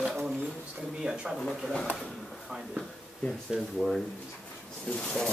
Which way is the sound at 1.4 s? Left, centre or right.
Centre.